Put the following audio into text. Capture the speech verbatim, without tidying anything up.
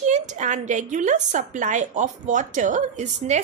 And regular supply of water is necessary.